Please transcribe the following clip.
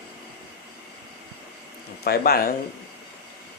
ไฟบ้าน